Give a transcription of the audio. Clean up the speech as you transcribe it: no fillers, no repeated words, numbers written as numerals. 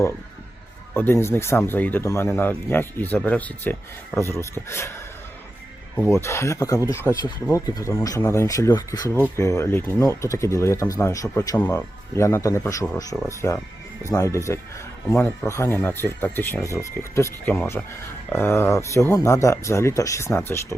Один з них сам заїде до мене на днях і забере всі ці розгрузки. Вот. Я пока буду шукати ще футболки, потому що надо їм ще легкі футболки літні. Ну, то таке діло, я там знаю, що по чому. Я на те не прошу грошей у вас, я знаю, де взяти. У мене прохання на ці тактичні розгрузки. Хто скільки може. Всього треба взагалі-то 16 штук.